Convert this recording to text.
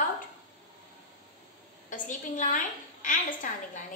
A sleeping line and a standing line.